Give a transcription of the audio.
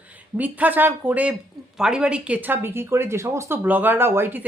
মিথ্যাচার করে পারিবারিক কেচ্ছা বিক্রি করে যে সমস্ত ব্লগাররা ওয়াইটিতে।